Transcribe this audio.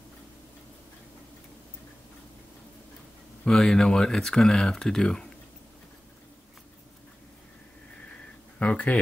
Well, you know what? It's going to have to do. Okay,